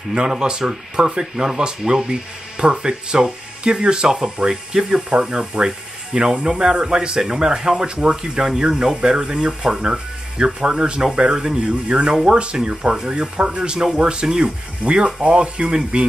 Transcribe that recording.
None of us are perfect. None of us will be perfect. So give yourself a break. Give your partner a break. You know, no matter, like I said, no matter how much work you've done, you're no better than your partner. Your partner's no better than you. You're no worse than your partner. Your partner's no worse than you. We are all human beings.